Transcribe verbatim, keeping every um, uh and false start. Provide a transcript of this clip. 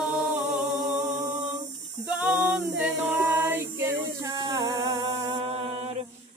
Donde no hay que luchar.